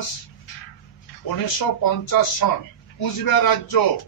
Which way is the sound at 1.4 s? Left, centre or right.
Left.